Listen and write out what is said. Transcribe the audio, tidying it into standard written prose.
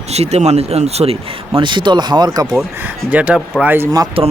শীতে মানে সরি মানে শীতল হাওয়ার কাপড়, যেটা প্রাইস মাত্র।